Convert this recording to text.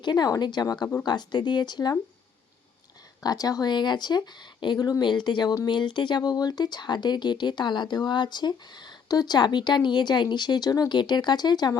না অনেক জামা কাপড় কাচতে দিয়েছিলাম, কাঁচা হয়ে গেছে, এগুলো মেলতে যাব। মেলতে যাব বলতে ছাদের গেটে তালা দেওয়া আছে, তো চাবিটা নিয়ে যায়নি, সেই জন্য গেটের কাছে জামা।